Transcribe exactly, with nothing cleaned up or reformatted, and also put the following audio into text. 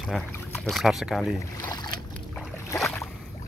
Ya, besar sekali.